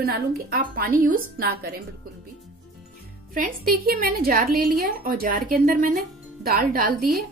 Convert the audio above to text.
बना लूंगी, आप पानी यूज ना करें बिल्कुल भी। फ्रेंड्स देखिए, मैंने जार ले लिया है और जार के अंदर मैंने दाल डाल दी है।